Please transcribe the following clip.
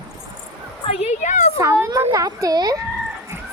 செம்ம காற்று.